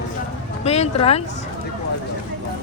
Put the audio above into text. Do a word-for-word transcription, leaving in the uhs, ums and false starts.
May entrance? Hindi ko alam.